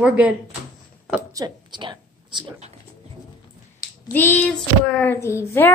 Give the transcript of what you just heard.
We're good. Oh, sorry. It's gonna. These were the very